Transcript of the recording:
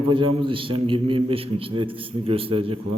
Yapacağımız işlem 20-25 gün içinde etkisini gösterecek olan